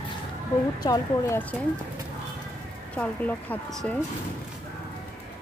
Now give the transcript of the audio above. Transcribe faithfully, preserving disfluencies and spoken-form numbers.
বহুত চাল পড়ে আছে, চালগুলো খাচ্ছে।